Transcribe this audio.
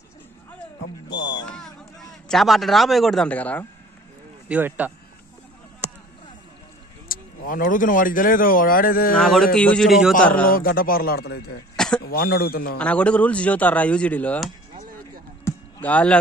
అబ్బా చేప అట్ట డ్రాప్ అయ్యకూడదు అంట కదా. ఇదిగో ఇట్ట వాడిని అడుగుతున్నా, వాడికి తెలియదు. వాడు ఆడేది నా కొడుకు యూజీడీ చదువుతారా? గడ్డ పారలు ఆడతాడు. అయితే వాడిని అడుగుతున్నా. నా కొడుకు రూల్స్ చదువుతారా యూజీడీలో? గాల్లో.